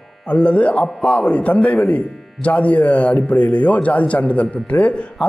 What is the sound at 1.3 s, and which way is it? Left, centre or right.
Speech, left.